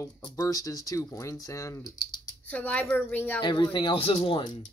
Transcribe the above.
A burst is 2 points, and Survivor ring out everything else is 1.